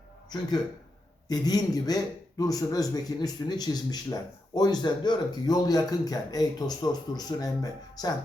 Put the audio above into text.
Çünkü dediğim gibi Dursun Özbek'in üstünü çizmişler. O yüzden diyorum ki yol yakınken ey Tostos Dursun emmi sen.